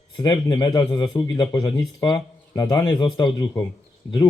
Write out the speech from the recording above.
Srebrny medal za zasługi dla pożarnictwa nadany został druhom.